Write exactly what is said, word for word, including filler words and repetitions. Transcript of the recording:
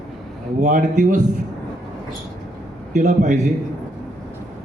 वाढदिवस केला पाहिजे.